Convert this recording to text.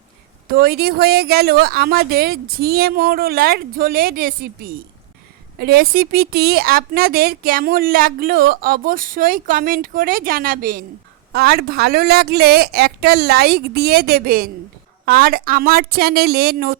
তৈরি হয়ে গেল আমাদের ঝিঙে মৌরলার ঝোলের রেসিপি। রেসিপিটি আপনাদের কেমন লাগলো অবশ্যই কমেন্ট করে জানাবেন, আর ভালো লাগলে একটা লাইক দিয়ে দেবেন। আর আমার চ্যানেলে।